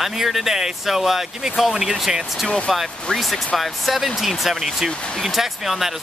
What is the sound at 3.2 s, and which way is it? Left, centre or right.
Speech, centre.